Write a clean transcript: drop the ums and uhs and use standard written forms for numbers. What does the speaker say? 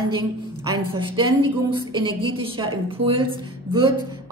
Dingen ein verständigungsenergetischer Impuls wird.